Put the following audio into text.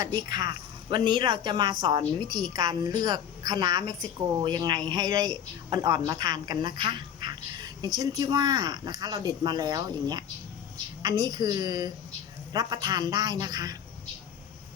วัสดีค่ะ วันนี้เราจะมาสอนวิธีการเลือกคะน้าเม็กซิโกยังไงให้ได้อ่อนๆมาทานกันนะคะค่ะ อย่างเช่นที่ว่านะคะ เราเด็ดมาแล้วอย่างเงี้ย อันนี้คือ รับประทานได้นะคะ